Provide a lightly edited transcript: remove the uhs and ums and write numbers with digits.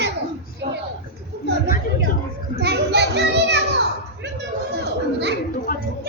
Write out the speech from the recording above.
살려주리라고.